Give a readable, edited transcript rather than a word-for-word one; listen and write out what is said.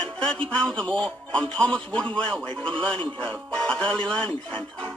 £30 or more on Thomas Wooden Railway from Learning Curve at Early Learning Centre.